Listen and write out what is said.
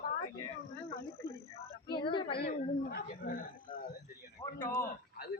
எந்த பையன் விழுந்தான்.